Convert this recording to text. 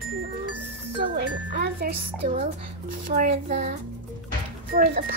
And also another stool for the.